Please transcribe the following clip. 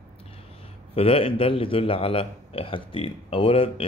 فده إن ده اللي يدل على حاجتين. أولا.